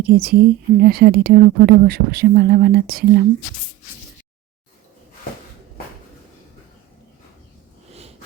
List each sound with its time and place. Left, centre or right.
0.0 s a woman's voice: right